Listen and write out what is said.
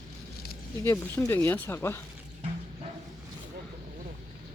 이게 무슨 병이야, 사과?